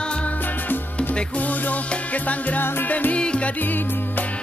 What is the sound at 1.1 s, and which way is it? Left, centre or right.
Music, left.